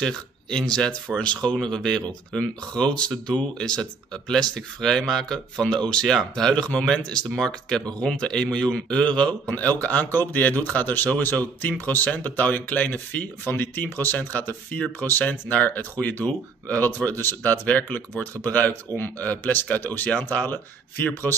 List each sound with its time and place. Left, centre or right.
0.0 s speech: centre
9.5 s speech: left